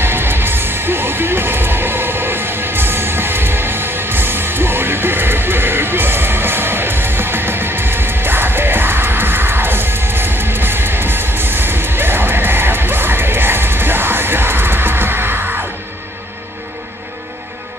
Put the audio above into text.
(no speech)